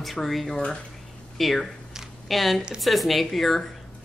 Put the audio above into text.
Through your ear. And it says Napier.